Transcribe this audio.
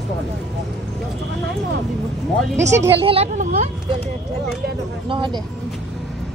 বেছি ঢেল ঢেলাটো নহয়? নহয় দে।